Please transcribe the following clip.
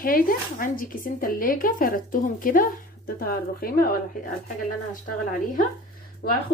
حاجة عندي كيسين تلاجة فردتهم كده، حطيتها على الرخامه أو على الحاجة اللي أنا هشتغل عليها، وهاخد.